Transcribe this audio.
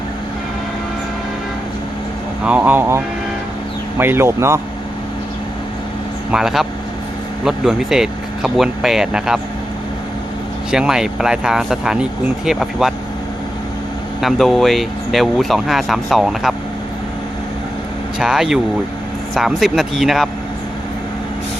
เอาเอาเอา ไม่หลบเนาะ มาแล้วครับ รถด่วนพิเศษขบวน 8 นะครับ เชียงใหม่ปลายทางสถานีกรุงเทพอภิวัตร นำโดยเดวู2532 นะครับ ช้าอยู่ 30 นาทีนะครับ